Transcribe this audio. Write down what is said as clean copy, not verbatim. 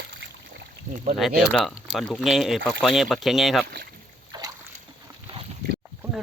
หลายเติบแล้วปลาดุกใหญ่เอ้ยปลาคอใหญ่ปลาเข็งใหญ่ครับ คุณ